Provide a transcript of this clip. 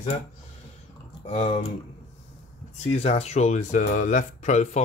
Caesar. Caesar Astrel is a left profile.